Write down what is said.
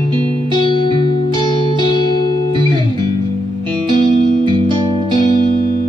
(no speech)